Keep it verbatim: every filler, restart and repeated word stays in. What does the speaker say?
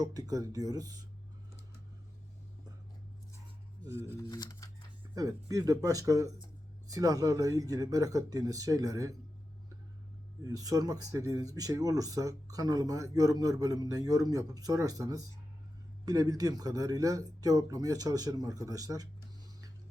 Çok dikkat ediyoruz. Ee, Evet, bir de başka silahlarla ilgili merak ettiğiniz şeyleri, sormak istediğiniz bir şey olursa kanalıma yorumlar bölümünden yorum yapıp sorarsanız bilebildiğim kadarıyla cevaplamaya çalışırım arkadaşlar.